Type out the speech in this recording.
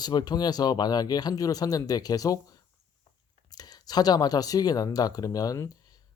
통해서 만약에 한 주를 샀는데 계속 사자마자 수익이 난다 그러면